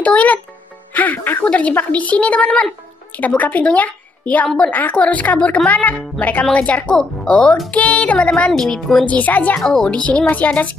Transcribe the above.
Toilet. Hah, aku terjebak di sini teman-teman. Kita buka pintunya. Ya ampun, aku harus kabur kemana? Mereka mengejarku. Oke teman-teman, dikunci saja. Oh, di sini masih ada.